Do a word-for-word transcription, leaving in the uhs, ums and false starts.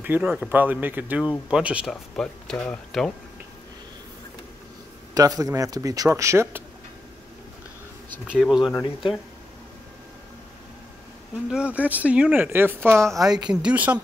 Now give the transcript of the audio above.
Computer, I could probably make it do a bunch of stuff, but uh, don't. Definitely gonna have to be truck shipped. Some cables underneath there. And uh, that's the unit. If uh, I can do something.